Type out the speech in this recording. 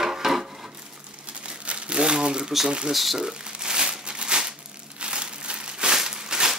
100% necessary.